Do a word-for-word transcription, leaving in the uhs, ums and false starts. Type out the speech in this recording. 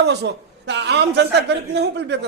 આવો છો? તો આમ જનતા ગરીબને શું પેલું?